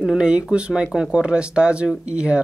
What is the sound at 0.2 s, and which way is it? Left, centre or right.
Speech, centre.